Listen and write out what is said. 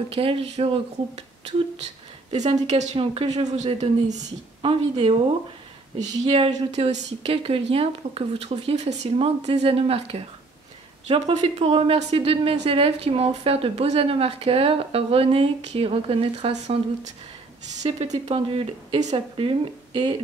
Lequel je regroupe toutes les indications que je vous ai données ici en vidéo. J'y ai ajouté aussi quelques liens pour que vous trouviez facilement des anneaux marqueurs. J'en profite pour remercier deux de mes élèves qui m'ont offert de beaux anneaux marqueurs. René qui reconnaîtra sans doute ses petites pendules et sa plume, et